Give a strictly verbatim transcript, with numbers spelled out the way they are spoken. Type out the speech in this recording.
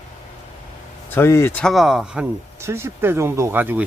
저희 차가 한 칠십 대 정도 가지고.